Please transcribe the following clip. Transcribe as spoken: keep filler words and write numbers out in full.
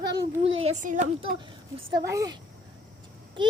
আমি ভুলে গেছিলাম তো বুঝতে পারি। কি।